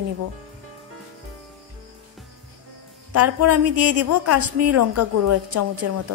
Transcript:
নিব। তারপর আমি দিয়ে দিব কাশ্মীরি লঙ্কা গুঁড়ো 1 চামচের মতো।